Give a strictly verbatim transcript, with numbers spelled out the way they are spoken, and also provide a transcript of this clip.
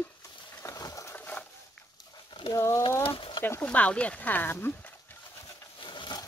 โย เสียงผู้บ่าวเรียกถาม